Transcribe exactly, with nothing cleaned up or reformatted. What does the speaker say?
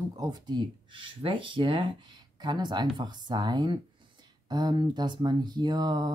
Auf die Schwäche kann es einfach sein, ähm, dass man hier